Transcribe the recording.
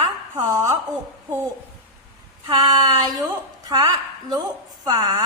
ผออุผุ พายุทะลุฝา